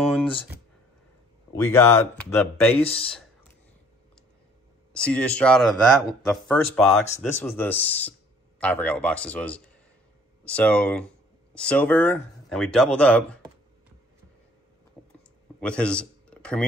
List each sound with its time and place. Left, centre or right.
0.0 s a sound: centre
1.7 s speech: centre
2.8 s speech: left
4.9 s speech: centre
15.6 s a man's voice: centre